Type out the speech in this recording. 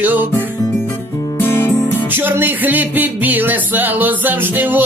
Чорний хліб і біле сало завжди.